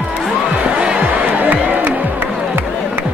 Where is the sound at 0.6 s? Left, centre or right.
Right.